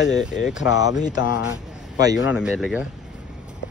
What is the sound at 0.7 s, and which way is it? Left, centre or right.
Speech, centre.